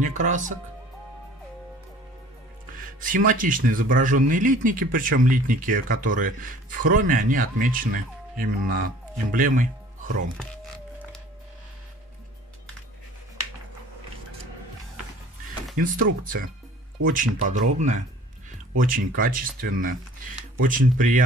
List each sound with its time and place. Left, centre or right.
0.0 s speech: right
3.0 s speech: right
10.3 s music: centre
15.8 s speech: right